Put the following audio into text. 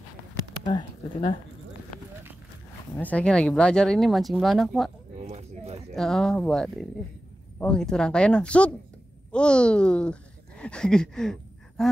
Nah, ikutin ah. Nah, saya lagi belajar ini mancing belanak, Pak. Oh, masih belajar. Oh, buat ini. Oh, gitu rangkaian. Sut.